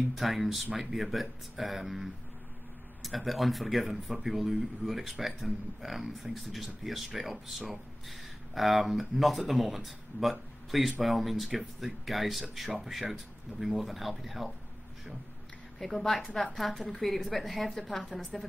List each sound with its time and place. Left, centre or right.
0.1 s speech: centre
15.8 s a woman's voice: centre